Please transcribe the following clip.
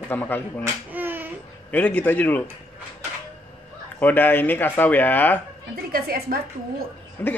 Pertama kali banget. Ya udah gitu aja dulu. Kalau udah ini kasih tahu ya. Nanti dikasih es batu. Nanti.